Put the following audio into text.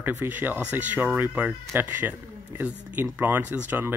Artificial asexual reproduction in plants is done by